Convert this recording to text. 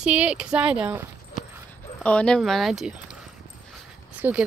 See it? Because I don't. Oh, never mind, I do. Let's go get